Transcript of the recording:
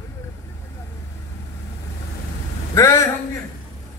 네, 형님.